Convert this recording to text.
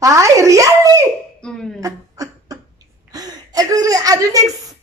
Hi, really? I didn't.